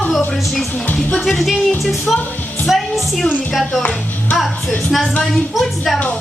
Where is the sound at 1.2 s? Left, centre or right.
Centre.